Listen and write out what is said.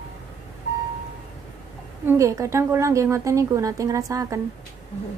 Nggih, kadang kula nggih ngoten niku nate ngrasakaken.